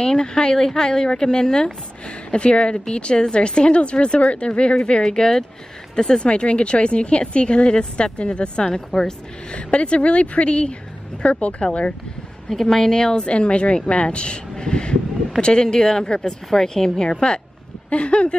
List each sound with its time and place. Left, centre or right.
0.0 s a woman's voice: left
9.5 s speech: left
12.4 s speech: centre
12.9 s a woman's voice: left
13.2 s a woman's voice: left
16.3 s speech: centre
17.2 s speech: left